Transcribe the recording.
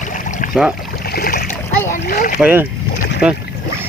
Sa? Ay, ano? Ayan. Ayan.